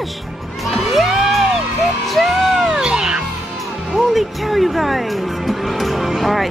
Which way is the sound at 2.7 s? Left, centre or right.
Right.